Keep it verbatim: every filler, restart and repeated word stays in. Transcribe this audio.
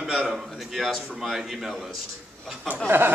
I met him, I think he asked for my email list.